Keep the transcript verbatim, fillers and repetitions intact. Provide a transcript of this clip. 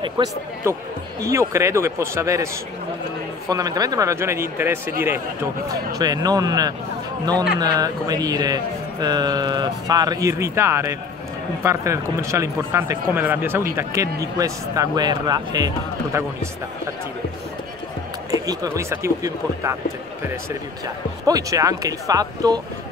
E questo io credo che possa avere fondamentalmente una ragione di interesse diretto, cioè non, non come dire, eh, far irritare un partner commerciale importante come l'Arabia Saudita, che di questa guerra è protagonista attivo, è il protagonista attivo più importante, per essere più chiaro. Poi c'è anche il fatto